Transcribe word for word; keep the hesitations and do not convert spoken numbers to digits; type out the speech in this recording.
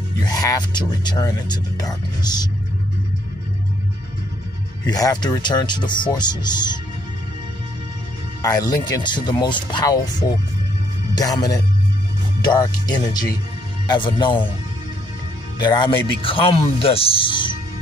You have to return into the darkness. You have to return to the forces. I link into the most powerful, dominant, dark energy ever known, that I may become this.